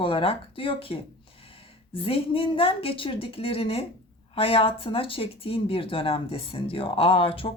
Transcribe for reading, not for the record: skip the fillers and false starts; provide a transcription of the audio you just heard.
Olarak diyor ki zihninden geçirdiklerini hayatına çektiğin bir dönemdesin diyor. Aa, çok